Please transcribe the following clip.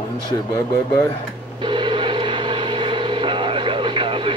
And say bye, bye, bye. I got a copy.